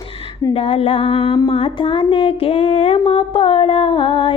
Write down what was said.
ડાલા માથાને કેમ પડાય?